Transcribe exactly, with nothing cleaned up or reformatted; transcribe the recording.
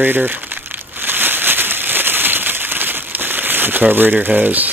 The carburetor has